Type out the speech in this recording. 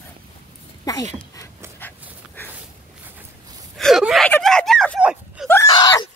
Not here.